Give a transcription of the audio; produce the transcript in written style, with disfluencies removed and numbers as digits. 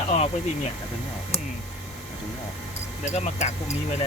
ออกไปสิเนี่ย เอาตัวนี้ออก อืม เอาตัวนี้ออก เดี๋ยวก็มากักพวกนี้ไว้แล้ว